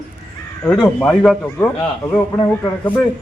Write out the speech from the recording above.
હેડો, મારી વાત સાંભળો. હા. હવે આપણે શું કરે ખબર?